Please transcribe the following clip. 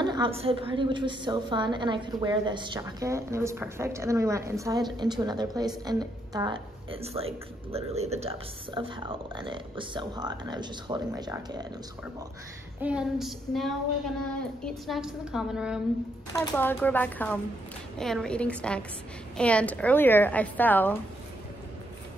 An outside party, which was so fun, and I could wear this jacket and it was perfect. And then we went inside into another place, and that is like literally the depths of hell, and it was so hot, and I was just holding my jacket and it was horrible. And now we're gonna eat snacks in the common room. Hi vlog, we're back home and we're eating snacks. And earlier I fell.